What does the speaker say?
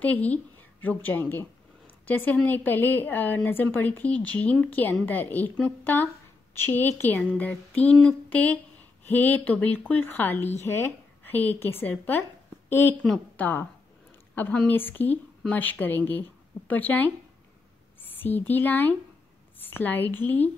ही रुक जाएंगे। जैसे हमने पहले नज़म पढ़ी थी, जीम के अंदर एक नुक्ता, चे के अंदर तीन नुक्ते, हे तो बिल्कुल खाली है, हे के सर पर एक नुक्ता। अब हम इसकी मश्क करेंगे। ऊपर जाएं, सीधी लाइन, स्लाइडली।